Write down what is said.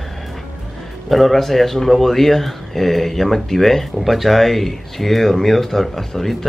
Bueno, raza, ya es un nuevo día. Ya me activé. Compa Chay sigue dormido hasta ahorita.